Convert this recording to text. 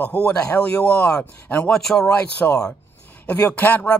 Who the hell you are and what your rights are. If you can't